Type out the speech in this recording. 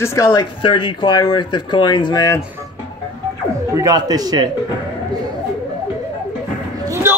Just got like 30 kwai worth of coins, man. We got this shit. No!